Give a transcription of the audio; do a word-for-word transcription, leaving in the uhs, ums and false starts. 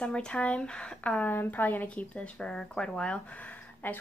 Summertime. I'm probably gonna keep this for quite a while. I just